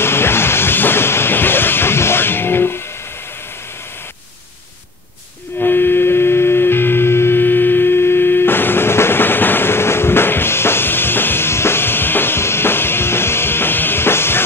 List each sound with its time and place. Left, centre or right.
0.0 s music: left
5.6 s music: left